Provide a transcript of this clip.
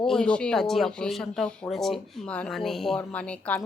এই লোকটা যে অপারেশনটাও করেছে, মানে মানে কানু।